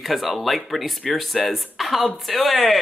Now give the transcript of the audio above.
Because like Britney Spears says, I'll do it!